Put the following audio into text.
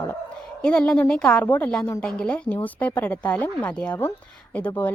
ഇതല്ലെന്നുണ്ടെങ്കിൽ cardboard അല്ലാന്നുണ്ടെങ്കിൽ news paper എടുത്താലും മതിയാവും. ഇതുപോലെ.